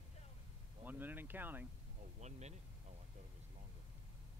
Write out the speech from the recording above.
1 minute and counting. Oh, 1 minute? Oh, I thought it was longer.